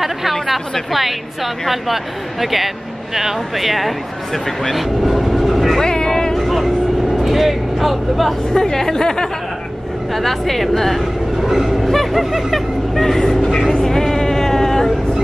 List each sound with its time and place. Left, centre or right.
0.9 s speech: centre
4.7 s vehicle: centre
5.8 s vehicle: left
6.3 s vehicle: centre
7.2 s speech: centre
8.6 s speech: centre
10.1 s speech: centre
12.5 s speech: centre
13.3 s speech: centre
13.8 s sheep: centre